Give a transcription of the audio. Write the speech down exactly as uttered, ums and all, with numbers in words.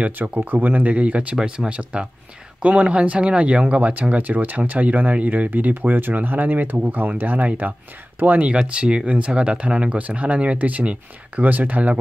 여쭈었고 그분은 내게 이같이 말씀하셨다. 꿈은 환상이나 예언과 마찬가지로 장차 일어날 일을 미리 보여주는 하나님의 도구 가운데 하나이다. 또한 이같이 은사가 나타나는 것은 하나님의 뜻이니 그것을 달라고.